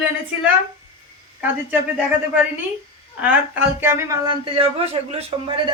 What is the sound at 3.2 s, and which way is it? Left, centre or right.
Speech, centre.